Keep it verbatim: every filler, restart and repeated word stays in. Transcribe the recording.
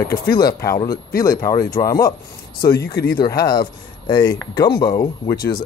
Make a filé powder, filé powder, you dry them up. So you could either have a gumbo, which is